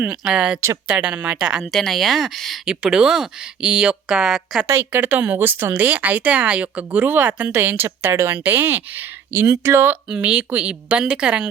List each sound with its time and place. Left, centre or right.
0.0 s a woman's voice: centre
1.6 s a woman's voice: centre
4.9 s speech: centre
10.1 s a woman's voice: centre